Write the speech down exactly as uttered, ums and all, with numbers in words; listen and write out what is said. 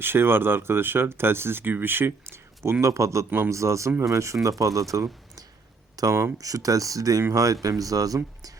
Şey vardı arkadaşlar. Telsiz gibi bir şey. Bunu da patlatmamız lazım. Hemen şunu da patlatalım. Tamam. Şu telsizi de imha etmemiz lazım.